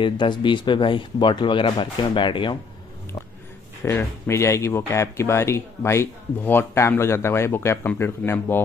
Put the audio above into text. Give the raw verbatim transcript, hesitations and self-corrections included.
दस बीस पे भाई बॉटल वगैरह भर के मैं बैठ गया हूँ। फिर मेरी आएगी वो कैब की बारी। भाई बहुत टाइम लग जाता है भाई वो कैब कंप्लीट करने में, बहुत।